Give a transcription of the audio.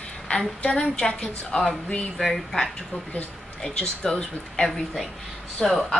And denim jackets are really very practical because it just goes with everything. So I